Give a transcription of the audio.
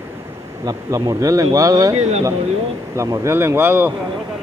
La mordió el lenguado, La mordió el lenguado.